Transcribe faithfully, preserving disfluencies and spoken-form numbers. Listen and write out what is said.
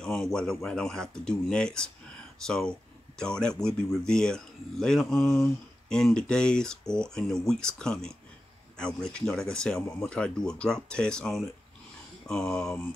On what I don't have to do next. So all that will be revealed later on in the days or in the weeks coming. I will let you know. Like I said, I'm, I'm gonna try to do a drop test on it. Um,